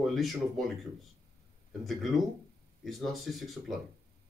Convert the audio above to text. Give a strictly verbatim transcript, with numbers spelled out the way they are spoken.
Coalition of molecules. And the glue is narcissistic supply.